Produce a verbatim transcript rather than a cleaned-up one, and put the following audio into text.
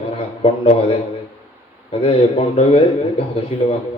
Bond হদে হদে bond হইবে হত শীলবান।